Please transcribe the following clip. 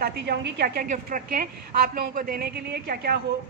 बताती जाऊंगी क्या क्या गिफ्ट रखें आप लोगों को देने के लिए, क्या क्या हो।